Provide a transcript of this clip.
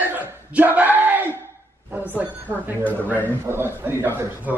Jeffy! That was like perfect. Yeah, the rain. I need downstairs.